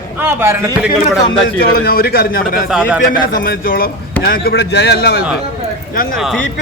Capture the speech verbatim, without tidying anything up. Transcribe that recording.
ആ ഭരണത്തിൽ നിങ്ങൾ ഇവിടെ എന്താ ചെയ്തത്? സംബന്ധിച്ചോളം ഞാൻ ഒരു കാര്യം ഞാൻ ഇവിടുത്തെ പറയാം. സി പി എമ്മിനെ സംബന്ധിച്ചോളം ഞങ്ങൾക്ക് ഇവിടെ ജയല്ല വലുത്. ഞങ്ങൾ സി പി.